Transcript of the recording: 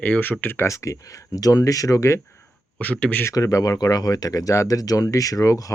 এই ওষুধটির কাজ কি? জন্ডিস রোগে ওষুধটি বিশেষ করে ব্যবহার করা হয়ে থাকে। যাদের জন্ডিস রোগ।